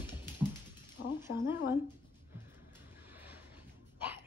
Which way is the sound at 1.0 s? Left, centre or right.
Left.